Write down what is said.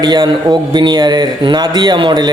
Okay বিনিয়ারের Nadia মডেলের।